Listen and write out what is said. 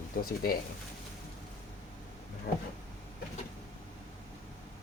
ตัวสีแดง นะครับ